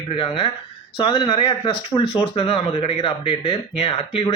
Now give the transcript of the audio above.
இருக்காங்க. ஸோ அதில் நிறையா ட்ரஸ்ட்ஃபுல் சோர்ஸ்லேருந்து நமக்கு கிடைக்கிற அப்டேட்டு. ஏன் அட்லி கூட.